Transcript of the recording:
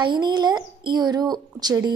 ചൈനയിൽ ഈ ഒരു ചെടി.